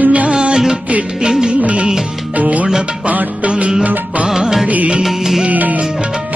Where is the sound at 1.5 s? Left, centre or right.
Right.